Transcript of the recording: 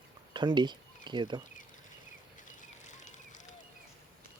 ઠંડી કહીએ તો.